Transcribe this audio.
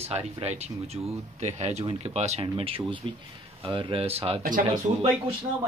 सारी वैरायटी मौजूद है जो इनके पास हैंडमेड शूज़ भी और साथ। अच्छा मकसूद भाई, कुछ ना।